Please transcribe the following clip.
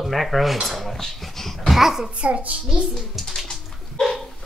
Macaroni so much? Because it's so cheesy.